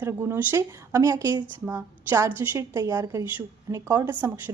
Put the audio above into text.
ગુનો છે. અમે આ કેસમાં ચાર્જશીટ તૈયાર કરીશું અને કોર્ટ સમક્ષ.